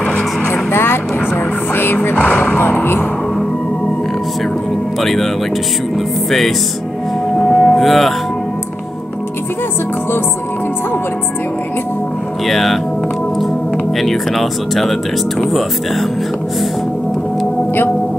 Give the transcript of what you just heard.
And that is our favorite little buddy. Yeah, favorite little buddy that I like to shoot in the face. Ugh. If you guys look closely, you can tell what it's doing. Yeah. And you can also tell that there's two of them. Yep.